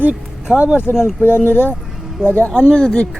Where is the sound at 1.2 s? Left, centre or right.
Left.